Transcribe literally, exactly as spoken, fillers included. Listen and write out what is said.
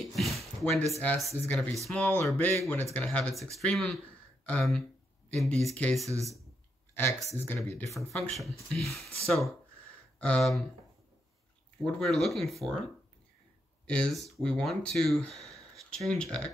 When this s is going to be small or big, when it's going to have its extremum, um, in these cases, x is going to be a different function. So um, what we're looking for is we want to change x.